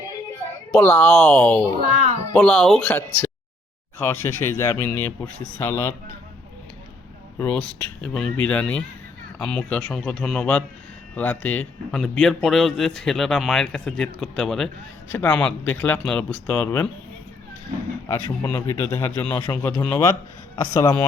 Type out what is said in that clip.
পোলাও, পোলাও খাচ্ছে। খাওয়া শেষে এই যে আমি নিয়ে পড়ছি সালাদ, রোস্ট এবং বিরিয়ানি। আম্মুকে অসংখ্য ধন্যবাদ। রাতে মানে বিয়ের পরেও যে ছেলেরা মায়ের কাছে জেদ করতে পারে সেটা আমাকে দেখলে আপনারা বুঝতে পারবেন। আর সম্পূর্ণ ভিডিও দেখার জন্য অসংখ্য ধন্যবাদ। আসসালামু।